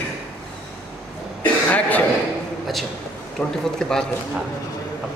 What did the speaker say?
Action. अच्छा, 24 के बाद है।